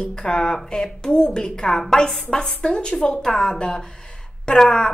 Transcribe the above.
Pública, bastante voltada para